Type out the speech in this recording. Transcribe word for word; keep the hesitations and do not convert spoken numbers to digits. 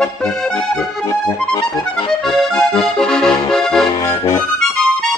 (no speech)